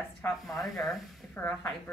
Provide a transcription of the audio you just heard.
Desktop monitor for a hybrid.